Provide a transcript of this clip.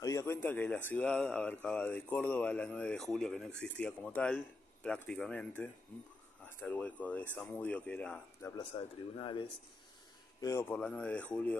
Habida cuenta que la ciudad abarcaba de Córdoba a la 9 de Julio, que no existía como tal, prácticamente, hasta el hueco de Zamudio, que era la plaza de tribunales, luego por la 9 de Julio.